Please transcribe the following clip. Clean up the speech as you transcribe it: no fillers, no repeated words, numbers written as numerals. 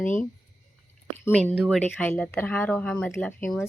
आणि मेंदूवडे खायला. तर हा रोहामधला फेमस.